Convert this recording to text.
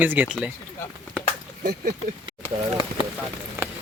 मीच घेतलंय.